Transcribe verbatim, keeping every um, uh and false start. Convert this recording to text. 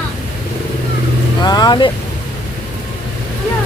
Ah, Dek.